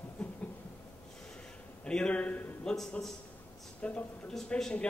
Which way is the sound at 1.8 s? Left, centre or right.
Centre.